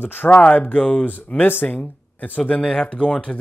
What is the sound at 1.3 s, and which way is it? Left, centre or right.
Speech, left.